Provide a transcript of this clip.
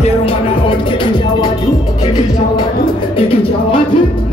Ero mana ot kik jawadu, kik jawadu, kik jawadu.